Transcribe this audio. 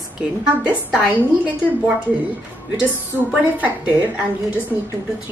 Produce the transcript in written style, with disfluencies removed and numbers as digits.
Skin. Now this tiny little bottle, which is super effective, and you just need 2 to 3